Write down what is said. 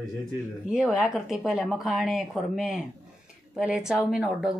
ये होया करते पहले मखाने खुरमे, पहले chowmein hot dog.